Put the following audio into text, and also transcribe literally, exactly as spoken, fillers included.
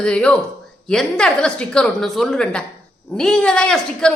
ஐயோ, எந்த இடத்துல ஸ்டிக்கர் ஒட்டணும் சொல்லுறேன்டா. நீங்க தான் என் ஸ்டிக்கர்.